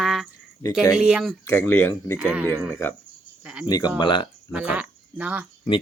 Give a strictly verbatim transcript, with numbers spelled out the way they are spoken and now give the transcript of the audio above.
นี่ แกงเลียง แกงเลียงนี่แกงเลียงนะครับ แต่อัน นี่ก็มะระ มะระ นะครับ เนาะ นี่